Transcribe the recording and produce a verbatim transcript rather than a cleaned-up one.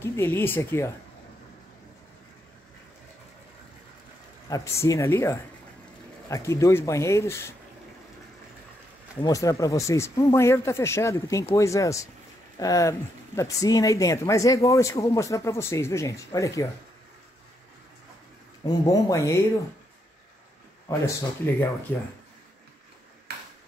Que delícia aqui, ó. A piscina ali, ó. Aqui dois banheiros. Vou mostrar pra vocês. Um banheiro tá fechado, que tem coisas ah, da piscina aí dentro. Mas é igual esse que eu vou mostrar pra vocês, viu, gente? Olha aqui, ó. Um bom banheiro. Olha só que legal aqui, ó.